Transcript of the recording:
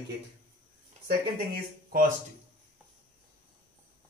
Second thing is cost.